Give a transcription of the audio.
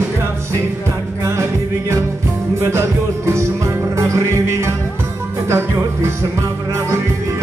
Κάψει τα καλύβια με τα δυο της μαύρα φρύδια, με τα δυο της μαύρα φρύδια.